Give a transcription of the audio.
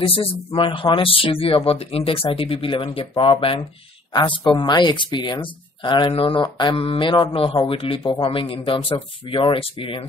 This is my honest review about the Intex ITPP 11K power bank as per my experience, and I may not know how it will be performing in terms of your experience.